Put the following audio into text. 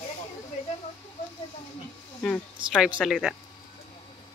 ಸ್ಟ್ರೈಪ್ಸಲ್ಲಿದೆ.